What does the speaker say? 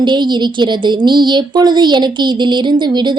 இருக்கிறது. நீ எப்பொழுது எனக்கு இதிலிருந்து விடுதலை